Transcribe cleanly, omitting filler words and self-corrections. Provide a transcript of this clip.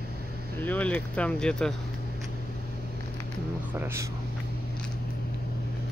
Лёлик там где-то. Ну, хорошо.